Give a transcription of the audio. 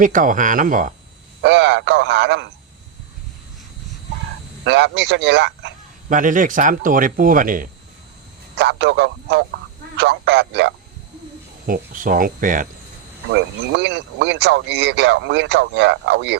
มี95นำบ่ เออ95นำแล้วมีส่วนนี้ละ บาดนี้เลขสามตัวได้ปูบัดนี้ สามตัวก็628แล้ว 628 มื้อเช้านี้อีกแล้ว มื้อเช้าเนี่ยเอาอีก